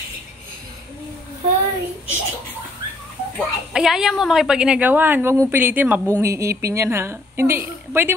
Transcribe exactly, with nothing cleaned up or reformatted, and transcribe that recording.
Hi. Ayaya mo makipag-inagawan. Huwag mo pilitin, mabungi ipin yan ha. Hindi, pwede.